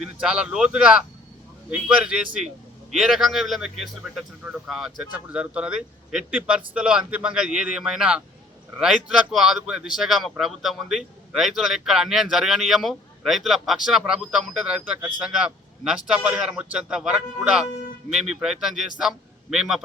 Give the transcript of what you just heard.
దీన్ని చాలా లోతుగా ఎంక్వైరీ చేసి ఏ రకంగా వీళ్ళ మీద కేసులు పెట్టచ్చినటువంటి ఒక చర్చ కూడా జరుగుతున్నది. ఎట్టి పరిస్థితుల్లో అంతిమంగా ఏది ఏమైనా రైతులకు ఆదుకునే దిశగా మా ప్రభుత్వం ఉంది. రైతులను ఎక్కడ అన్యాయం జరగనీయము. రైతుల పక్షాన ప్రభుత్వం ఉంటే రైతులకు ఖచ్చితంగా నష్టపరిహారం వచ్చేంత వరకు కూడా మేము ఈ ప్రయత్నం చేస్తాం. మేము మా